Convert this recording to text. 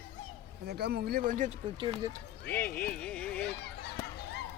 ಅದಕ್ಕೆ ಮುಂಗ್ಲಿ ಬಂದಿತ್ತು, ಕುತ್ತಿ ಹಿಡ್ದಿತ್ತು. ಏ ಏ ಏ.